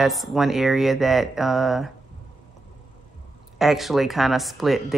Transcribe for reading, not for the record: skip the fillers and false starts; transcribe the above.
That's one area that actually kind of split.